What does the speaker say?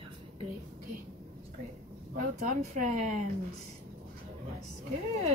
Great, okay. That's great. Well done, friends. That's good.